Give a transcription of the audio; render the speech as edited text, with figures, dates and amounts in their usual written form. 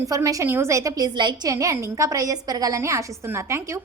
Information use అయితే please like చేయండి. And ఇంకా ప్రైజెస్ పెరగాలని ఆశిస్తున్నా. Thank you.